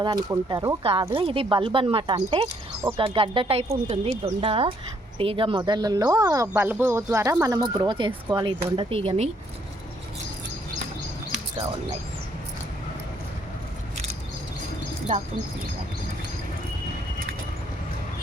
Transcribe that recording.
అనుకుంటారు, కాదు, ఇది బల్బ్ అనమాట. అంటే ఒక గడ్డ టైప్ ఉంటుంది దొండ తీగ మొదలలో. బల్బు ద్వారా మనము గ్రో చేసుకోవాలి ఈ దొండ తీగని. ఇంకా ఉన్నాయి, దాక్కుంటుంది.